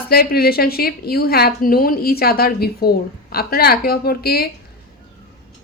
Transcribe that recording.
Life relationship, you have known each other before. আপনারা একে অপরকে।